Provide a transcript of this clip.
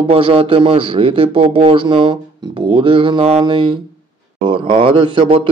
Бажатиме жити побожно, буде гнаний. Радуйся, бо ти.